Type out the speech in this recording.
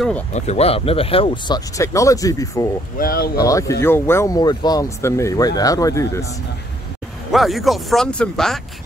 Okay, wow, I've never held such technology before. Well, I like it. You're well more advanced than me. Wait, how do I do this? No. Wow, you got front and back?